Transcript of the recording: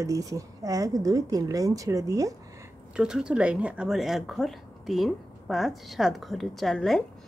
দিয়েছি, 1 2 3 লাইন ছেড়ে দিয়ে চতুর্থ লাইনে আবার এক ঘর, 3 5 7 ঘরের 4 লাইন।